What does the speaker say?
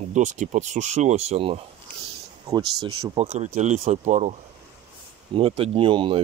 Доски подсушилась она. Хочется еще покрыть олифой пару. Но это днем, наверное.